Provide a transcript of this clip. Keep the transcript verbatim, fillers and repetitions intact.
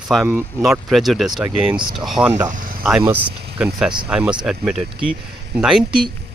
If I'm not prejudiced against Honda, I must confess, I must admit it कि ninety.